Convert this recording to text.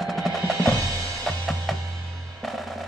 (no speech)